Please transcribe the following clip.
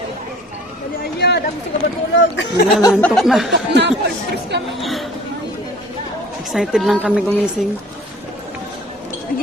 Wala, nantok na. Excited lang kami gumising.